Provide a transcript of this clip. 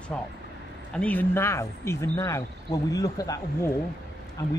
Top. And even now, when we look at that wall and we